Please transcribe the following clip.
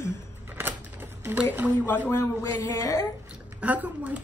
Wet when you walk around with wet hair? How come white?